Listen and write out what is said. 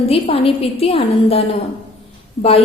पाणी पिती आनंदानं. बाई.